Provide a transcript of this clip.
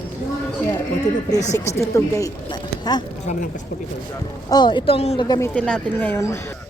Yeah, D62 gate. Ha? Kasama ng passport ito. Oh, ito ang gagamitin natin ngayon.